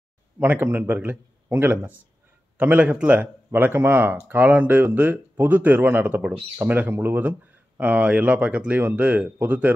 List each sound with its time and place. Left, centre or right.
0.4 s speech: right